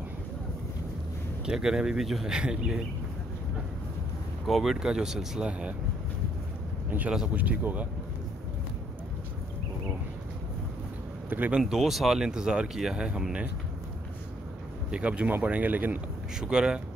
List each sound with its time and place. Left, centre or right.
1.4 s speech: centre
4.5 s speech: centre
5.4 s speech: centre
7.3 s speech: right
11.2 s speech: right
11.6 s speech: centre
14.9 s speech: centre
16.3 s speech: centre